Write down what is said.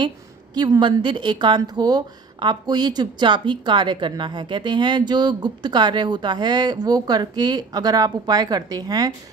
कि मंदिर एकांत हो, आपको ये चुपचाप ही कार्य करना है। कहते हैं जो गुप्त कार्य होता है वो करके अगर आप उपाय करते हैं।